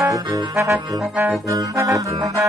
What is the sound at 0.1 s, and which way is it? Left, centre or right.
Trombone, right.